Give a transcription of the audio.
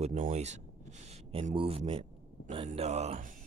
With noise and movement and.